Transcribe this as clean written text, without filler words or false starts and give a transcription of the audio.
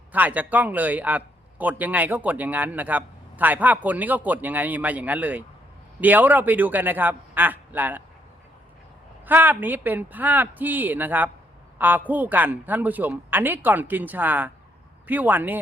ถ่ายจากกล้องเลยอ่ะกดยังไงก็กดอย่างนั้นนะครับ ถ่ายภาพคนนี่ก็กดยังไงมาอย่างนั้นเลย เดี๋ยวเราไปดูกันนะครับอ่ะล่ะ ภาพนี้เป็นภาพที่นะครับ คู่กันท่านผู้ชม อันนี้ก่อนกินชา พี่วันนี่